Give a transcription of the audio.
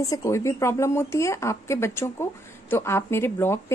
से कोई भी प्रॉब्लम होती है आपके बच्चों को तो आप मेरे ब्लॉग पे।